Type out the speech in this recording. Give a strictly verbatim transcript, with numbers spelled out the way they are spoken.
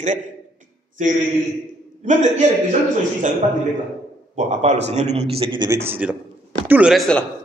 C'est réglé. Même les, il y a des gens qui sont ici, ils ne savaient pas qu'il devait être là. Bon, à part le Seigneur lui-même qui sait qui devait décider là. Tout le reste là.